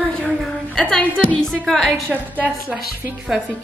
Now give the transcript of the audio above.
Jeg tenkte å vise hva jeg kjøpte slash fikk, for jeg fikk.